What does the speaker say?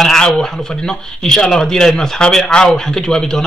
Caawa waxaan u fadhino, insha Allah, haddii Ilahay, asxaabe, caawa waxaan ka jawaabi doonaa.